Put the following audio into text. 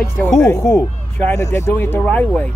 Who? China, they're doing it the right way.